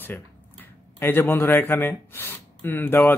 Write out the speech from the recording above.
এই যে বন্ধুরা, এখানে দেওয়া।